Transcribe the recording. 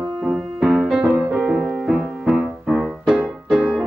(no speech)